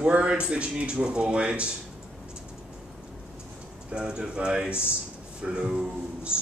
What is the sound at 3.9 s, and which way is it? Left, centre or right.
Speech, centre.